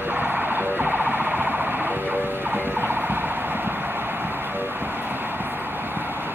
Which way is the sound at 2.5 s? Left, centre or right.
Right.